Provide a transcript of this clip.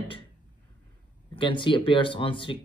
You can see appears on